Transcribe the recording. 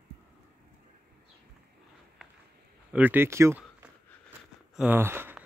I will take you.